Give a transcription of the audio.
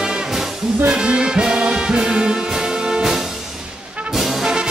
Wybił karty.